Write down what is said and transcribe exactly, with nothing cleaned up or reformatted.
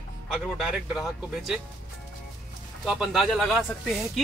अगर वो डायरेक्ट ग्राहक को बेचे तो आप अंदाजा लगा सकते हैं कि।